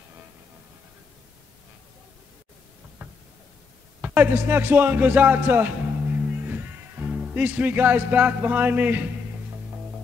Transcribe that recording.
This next one goes out to these three guys back behind me.